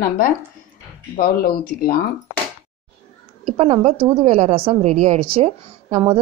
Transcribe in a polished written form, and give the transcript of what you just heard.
நம்ம பவுலில் ஊற்றிக்கலாம். இப்போ நம்ம தூதுவளை ரசம் ரெடி ஆயிடுச்சு. நான் முதல்ல.